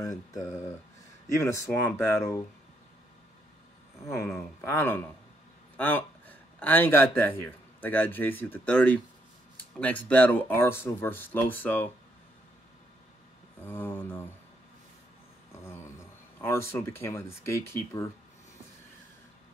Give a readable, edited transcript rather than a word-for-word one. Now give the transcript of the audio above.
Even a swamp battle. I don't know. I ain't got that here. I got JC with the 30. Next battle, Arsonal versus Loso. I don't know. Arsonal became like this gatekeeper.